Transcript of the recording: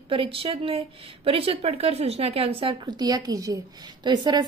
परिच्छेद पढ़कर सूचना के अनुसार कृतियां कीजिए। तो इस तरह।